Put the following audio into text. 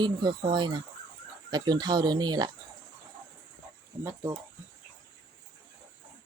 รินค่อยๆนะ ก็จนเท่าเดี๋ยวนี้ล่ะ มาตก